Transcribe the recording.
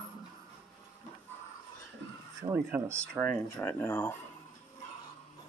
I'm feeling kind of strange right now.